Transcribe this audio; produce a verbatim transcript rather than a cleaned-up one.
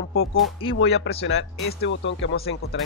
Un poco y voy a presionar este botón que vamos a encontrar.